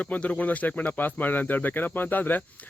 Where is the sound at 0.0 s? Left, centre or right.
Left.